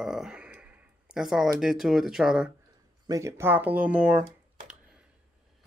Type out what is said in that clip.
That's all I did to it to try to make it pop a little more.